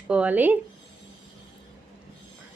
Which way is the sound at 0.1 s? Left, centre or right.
Centre.